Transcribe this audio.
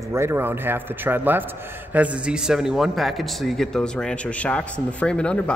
Right around half the tread left. Has the Z71 package, so you get those Rancho shocks, and the frame and underbody.